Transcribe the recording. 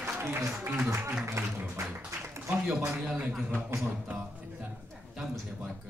Kiitos, kiitos ihan älyttömän paljon. Vakiopaino jälleen kerran osoittaa, että tämmöisiä paikkoja.